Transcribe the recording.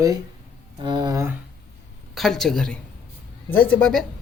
खालच्या घरी जायचं बाब्या.